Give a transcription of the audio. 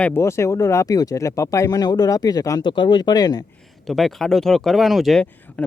ભાઈ બોસે ઓર્ડર આપ્યું છે એટલે પપ્પાએ મને ઓર્ડર આપ્યું છે, કામ તો કરવું જ પડે ને. તો ભાઈ ખાડો થોડો કરવાનો છે અને.